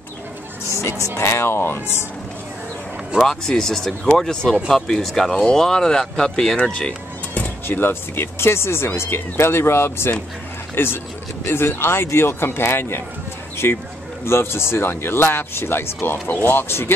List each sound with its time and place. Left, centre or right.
0.8 s speech: left
3.2 s speech: centre
7.3 s speech: left